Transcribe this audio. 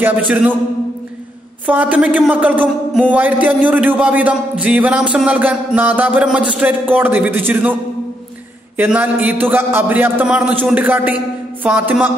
പ്രഖ്യാപിച്ചിരുന്നു. ഫാത്തിമയ്ക്കും മക്കൾക്കും 3500 രൂപ വീതം ജീവനാംശം നൽകാൻ നാദാപുരം മജിസ്ട്രേറ്റ് കോടതി വിധിച്ചിരുന്നു. എന്നാൽ ഈ തുക അപര്യാപ്തമാണെന്ന് ചൂണ്ടിക്കാട്ടി ഫാത്തിമ